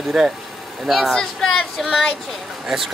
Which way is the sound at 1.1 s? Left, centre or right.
Centre.